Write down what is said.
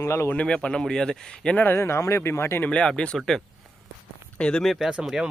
அவங்களால ஒன்றுமே பண்ண முடியாது. என்னடா இது நாமளே இப்படி மாட்டேனுங்களே அப்படின்னு சொல்லிட்டு எதுவுமே பேச முடியாமல்.